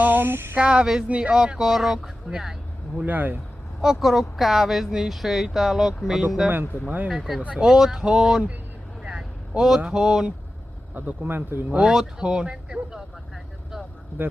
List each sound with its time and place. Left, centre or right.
0.0 s speech: right
0.5 s speech: centre
3.0 s speech: right
3.8 s speech: centre
6.8 s speech: right
7.1 s speech: centre
7.4 s speech: centre
9.0 s vehicle: centre
9.8 s speech: centre
10.9 s speech: right
11.8 s speech: centre
13.3 s vehicle: centre